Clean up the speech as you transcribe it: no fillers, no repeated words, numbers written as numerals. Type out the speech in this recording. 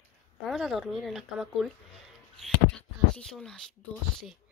Vamos a dormir en la cama cool. Ya casi son las 12.